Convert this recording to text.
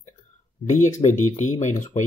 Dx by dt minus y.